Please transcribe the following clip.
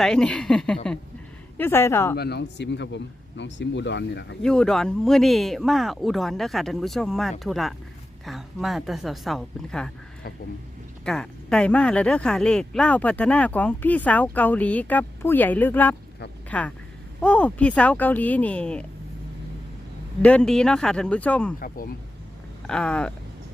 ไสนี่ ครับ อยู่ไสเถอะ ว่าน้องซิมครับผมน้องซิมอุดรนี่แหละครับ อยู่อุดรมื้อนี้มาอุดรเด้อค่ะท่านผู้ชมมาธุระค่ะ มาแต่เช้าๆพุ่นค่ะ ครับผม กะได้มาแล้วเด้อค่ะเลขเล่าวพัฒนาของพี่สาวเกาหลีกับผู้ใหญ่ลึกลับ ครับ ค่ะ โอ้พี่สาวเกาหลีนี่ เดินดีเนาะค่ะท่านผู้ชม ครับผม อ่า